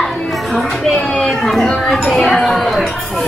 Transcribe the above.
건배 건강하세요.